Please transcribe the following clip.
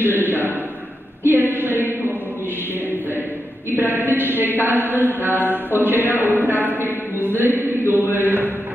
Życia, pierwszej Komunii Świętej. I praktycznie każdy z nas ociera ukradkiem łzy i dumy.